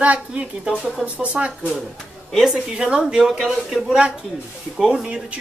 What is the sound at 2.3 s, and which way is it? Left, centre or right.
Speech, centre.